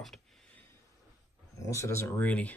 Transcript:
Also doesn't really